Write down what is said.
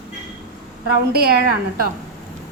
Round 7 ആണ് കേട്ടോ.